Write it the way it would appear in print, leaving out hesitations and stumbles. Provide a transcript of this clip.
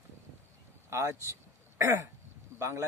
आज बांग्ला।